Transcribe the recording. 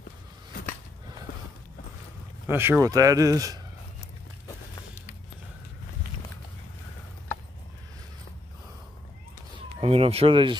Not sure what that is. I mean, I'm sure they just